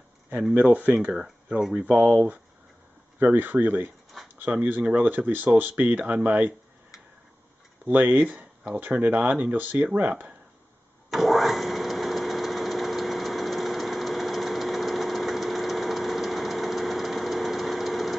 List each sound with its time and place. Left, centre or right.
0.4 s speech: centre
0.7 s speech: centre
1.6 s speech: centre
3.2 s speech: right
7.8 s speech: right
11.1 s engine: centre